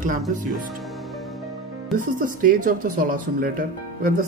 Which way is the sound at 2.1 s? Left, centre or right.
Right.